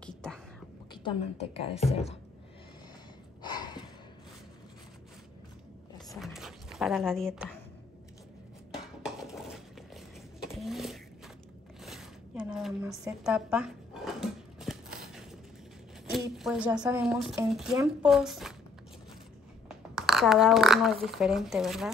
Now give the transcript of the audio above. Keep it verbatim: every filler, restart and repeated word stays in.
Poquita, poquita manteca de cerdo. Para la dieta. Y ya nada más se tapa. Y pues ya sabemos, en tiempos cada horno es diferente, ¿verdad?